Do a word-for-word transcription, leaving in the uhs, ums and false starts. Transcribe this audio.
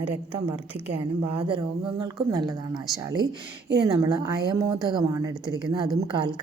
രക്തം വർദ്ധിക്കാനും വാതരോഗങ്ങൾക്കും നല്ലതാണ് ആശാളി. ഇനി നമ്മൾ അയമോദകമാണ് എടുത്തിരിക്കുന്നത്. അതും കാൽ.